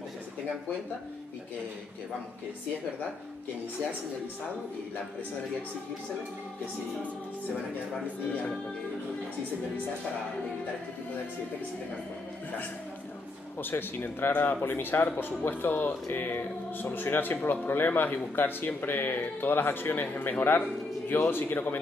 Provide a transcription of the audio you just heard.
Que se tenga en cuenta y que vamos, que sí es verdad que ni se ha señalizado y la empresa debería exigírselo, que si se van a quedar varios días sin señalizar para evitar este tipo de accidentes, que se tengan en cuenta. Gracias. José, sin entrar a polemizar, por supuesto, solucionar siempre los problemas y buscar siempre todas las acciones en mejorar. Yo sí quiero comentar.